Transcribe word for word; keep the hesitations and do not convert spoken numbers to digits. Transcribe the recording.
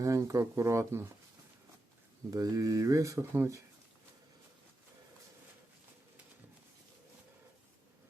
Легенько, акуратно. Даю їй висохнути.